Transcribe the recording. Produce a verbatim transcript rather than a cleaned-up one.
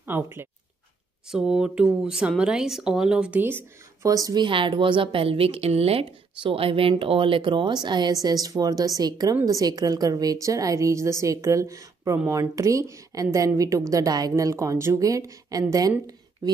Outlet. So to summarize all of these, first we had was a pelvic inlet. So I went all across, I assessed for the sacrum, the sacral curvature, I reached the sacral promontory, and then we took the diagonal conjugate, and then we